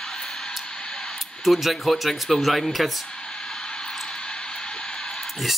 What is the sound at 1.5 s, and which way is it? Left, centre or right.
Speech, centre.